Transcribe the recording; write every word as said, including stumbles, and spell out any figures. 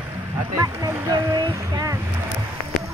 Ate. Ba't nag-erase siya?